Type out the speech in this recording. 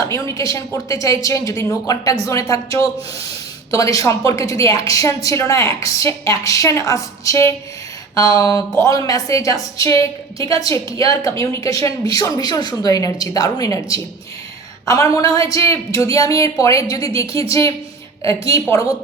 Communication করতে চাইছেন। যদি নো কন্ট্যাক্ট জোনে থাকছো, তোমাদের সম্পর্কে যদি অ্যাকশান ছিল না, অ্যাকশান আসছে, কল মেসেজ আসছে, ঠিক আছে, ক্লিয়ার কমিউনিকেশন, ভীষণ ভীষণ সুন্দর এনার্জি, দারুণ এনার্জি। আমার মনে হয় যে যদি আমি এর পরে যদি দেখি যে কি পরবর্তী।